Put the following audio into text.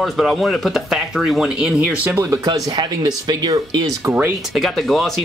but I wanted to put the factory one in here simply because having this figure is great. They got the glossy